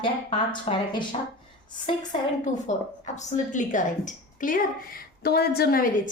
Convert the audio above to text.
1 5 6 1 7 6724, absolutely correct. Clear? তোমাদের জন্য আমি দিচ্ছি।